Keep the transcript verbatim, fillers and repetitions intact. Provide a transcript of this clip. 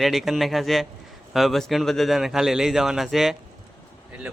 Ready કરી નાખ્યા છે. હવે બસ ગણપતિ દાદાને ખાલી લઈ જવાના છે એટલે.